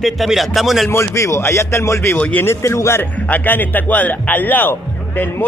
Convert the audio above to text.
Mira, estamos en el Mall Vivo, allá está el Mall Vivo, y en este lugar, acá en esta cuadra, al lado del Mall.